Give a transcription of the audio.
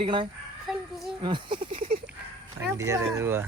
വണ്ടി.